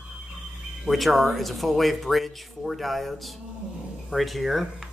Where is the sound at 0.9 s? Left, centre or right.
Centre.